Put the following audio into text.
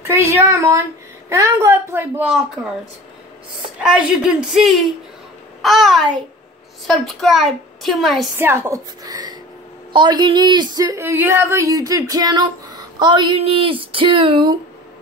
Crazy Armon, and I'm going to play Blokarts. As you can see, I subscribe to myself. All you need is to, if you have a YouTube channel, all you need is to